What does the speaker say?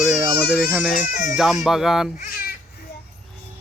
আমাদের এখানে জাম বাগান।